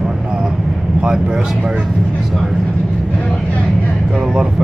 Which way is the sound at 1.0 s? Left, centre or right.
Centre.